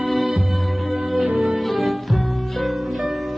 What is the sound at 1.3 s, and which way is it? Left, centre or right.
Music, centre.